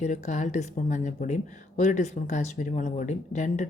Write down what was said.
ഒരു 1/4 ടീസ്പൂൺ മഞ്ഞൾപ്പൊടിയും 1 ടീസ്പൂൺ കാശ്മീരി മുളക് പൊടിയും 2